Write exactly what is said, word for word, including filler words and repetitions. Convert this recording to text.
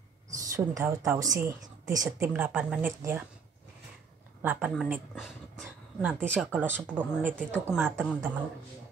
Sun tau tausi di steam delapan menit ya. delapan menit. Nanti sih kalau sepuluh menit itu kemateng, teman.